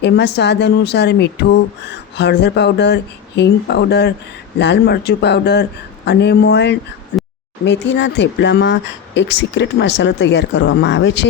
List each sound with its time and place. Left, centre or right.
0.0 s speech: left